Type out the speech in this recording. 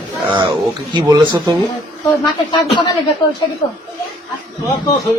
ওকে কি বলেছো তুমি? তো মাথায় কাজ কমালে দেখো সেটি তো।